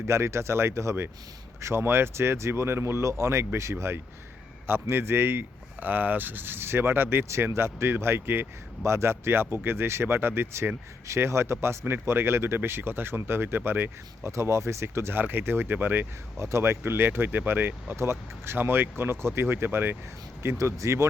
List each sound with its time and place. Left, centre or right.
0.1 s speech: right
16.4 s speech: right
17.9 s speech: right